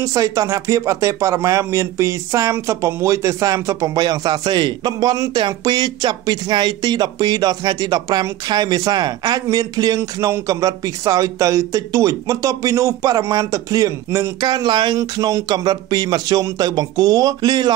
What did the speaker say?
សីតុណ្ហភាពអតិបរមាមានពី36ទៅ38អង្សាសេ។ តំបន់ទាំងពីរចាប់ពីថ្ងៃទី12ដល់ថ្ងៃទី15ខែមេសា អាចមានភ្លៀងក្នុងកម្រិតពីខ្សោយទៅតិចតួច។ បន្ទាប់ពីនោះបរិមាណទឹកភ្លៀងនឹងកើនឡើងក្នុងកម្រិតពីមធ្យមទៅបង្គួរលាយឡ